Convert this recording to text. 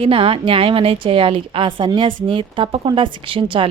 న్యాయం అనేది చేయాలి. ఆ సన్యాసిని తప్పకుండా శిక్షించాలి.